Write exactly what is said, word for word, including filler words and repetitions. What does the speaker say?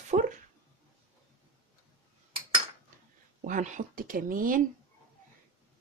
وهنحط كمان.